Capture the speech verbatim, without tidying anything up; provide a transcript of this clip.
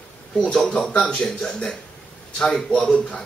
副总统当选人呢参与博鳌论坛。